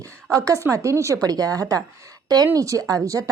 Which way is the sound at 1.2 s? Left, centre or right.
Right.